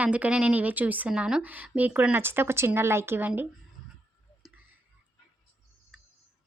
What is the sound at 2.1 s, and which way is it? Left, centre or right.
Speech, right.